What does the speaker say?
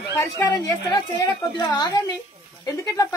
పరిష్కారం చేస్తారా చేయడా? కొద్దిగా ఆగండి. ఎందుకట్లా?